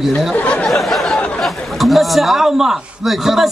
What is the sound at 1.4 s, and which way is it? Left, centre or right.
A man's voice, centre.